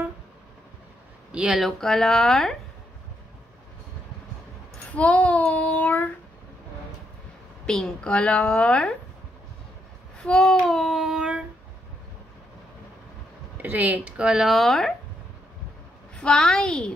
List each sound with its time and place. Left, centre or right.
1.3 s speech: centre
1.6 s child singing: centre
4.9 s a woman's voice: centre
7.6 s a woman's voice: centre
10.2 s child singing: centre
13.6 s speech: right
14.5 s child singing: centre
16.2 s a woman's voice: centre